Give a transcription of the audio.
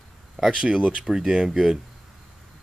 Actually, it looks pretty damn good.